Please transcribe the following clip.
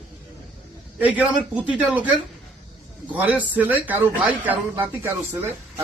এই গ্রামের প্রতিটা লোকের ঘরের ছেলে, কারো ভাই, কারো নাতি, কারো ছেলে।